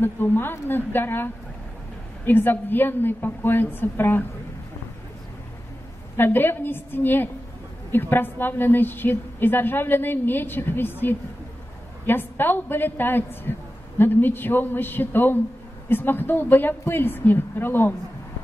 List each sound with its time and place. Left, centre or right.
0.0 s a man's voice: left
6.1 s a woman's voice: left